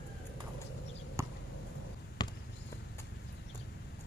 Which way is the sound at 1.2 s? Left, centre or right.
Centre.